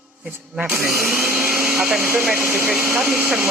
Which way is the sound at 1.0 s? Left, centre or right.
Right.